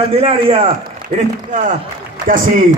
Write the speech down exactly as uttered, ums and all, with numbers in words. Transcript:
Candelaria, en esta casi.